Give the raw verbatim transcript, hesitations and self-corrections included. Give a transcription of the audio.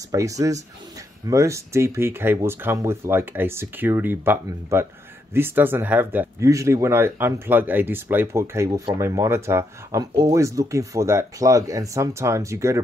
Spaces. Most D P cables come with like a security button, but this doesn't have that. Usually when I unplug a DisplayPort cable from a monitor, I'm always looking for that plug, and sometimes you go to